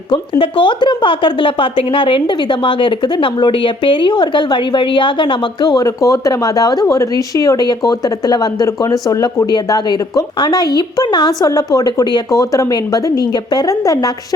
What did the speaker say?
இந்த கோத்திரம் பார்க்கறதுல பார்த்தீங்கன்னா ரெண்டு விதமாக இருக்குது. நம்மளுடைய பெரியோர்கள் வழி வழியாக நமக்கு ஒரு கோத்திரம், அதாவது ஒரு ரிஷியோடைய கோத்திரத்துல வந்திருக்கோம்னு சொல்லக்கூடியதாக இருக்கும். ஆனா இப்ப நான் சொல்ல போடக்கூடிய கோத்திரம் என்பது நீங்க பிறந்த